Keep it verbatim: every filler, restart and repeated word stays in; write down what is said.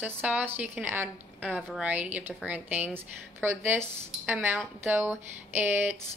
Sauce. You can add a variety of different things. For this amount though, it's